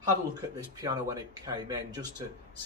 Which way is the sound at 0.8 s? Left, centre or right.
Centre.